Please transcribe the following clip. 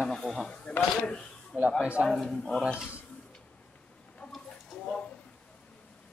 Makuha. Wala pa isang oras.